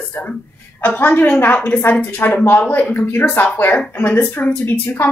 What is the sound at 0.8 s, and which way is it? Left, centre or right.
A woman's voice, left.